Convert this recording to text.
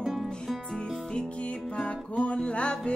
Ti fi ki pa konn lave.